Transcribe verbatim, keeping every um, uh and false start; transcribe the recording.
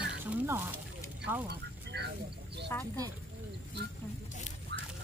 Chúng nó có rồi. Phá.